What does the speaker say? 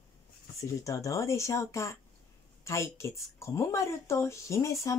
するとどうでしょうか。解決コモマルと姫様。